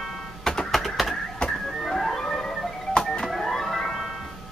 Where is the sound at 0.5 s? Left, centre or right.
Centre.